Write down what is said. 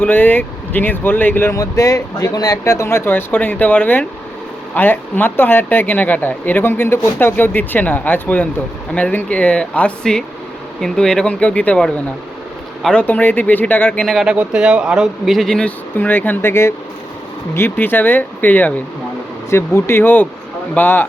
এগুলো যে জিনিস বললো, এগুলোর মধ্যে যে কোনো একটা তোমরা চয়েস করে নিতে পারবেন আর মাত্র 1000 টাকা কেনাকাটা। এরকম কিন্তু কোথাও কেউ দিচ্ছে না আজ পর্যন্ত। আমি এতদিন আসছি, কিন্তু এরকম কেউ দিতে পারবে না। আরও তোমরা যদি বেশি টাকার কেনাকাটা করতে যাও, আরও বেশি জিনিস তোমরা এখান থেকে গিফট হিসাবে পেয়ে যাবে, সে বুটি হোক বা।